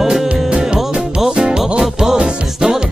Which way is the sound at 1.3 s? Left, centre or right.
Right.